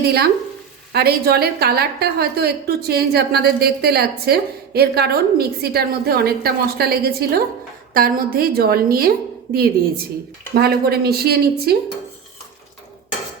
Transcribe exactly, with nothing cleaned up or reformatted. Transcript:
দিলাম। আর এই জলের কালারটা হয়তো একটু চেঞ্জ আপনাদের দেখতে লাগছে, এর কারণ মিক্সিটার মধ্যে অনেকটা মশলা লেগেছিল, তার মধ্যেই জল নিয়ে দিয়ে দিয়েছি। ভালো করে মিশিয়ে নিচ্ছি।